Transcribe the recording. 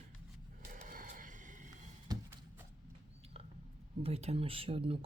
Витягну ще одну.